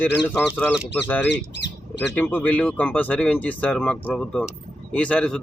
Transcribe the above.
2 సంవత్సరాలకు ఒకసారి రెట్టింపు బిల్లు కంపల్సరీ పెంచిస్తారు మాకు ప్రభుత్వం. ఈసారి.